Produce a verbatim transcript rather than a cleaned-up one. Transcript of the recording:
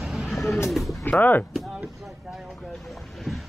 True. No, it's okay, I'll go down.